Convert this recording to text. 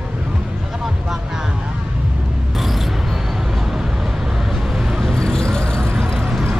แล้วก็นอนอยู่บางนานะ